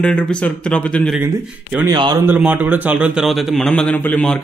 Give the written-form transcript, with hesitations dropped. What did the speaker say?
Rupees వరకు రావడం జరిగింది. ఏమని 600 మాట కూడా చాలా రోజుల తర్వాత అయితే మనం మదనపల్లి మార్కెట్.